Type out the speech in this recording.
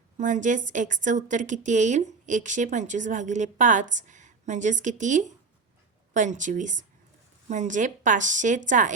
म्हणजेच एक्सचं उत्तर किती येईल? 125 भागिले 5 म्हणजेच किती? 25. म्हणजे 500चा.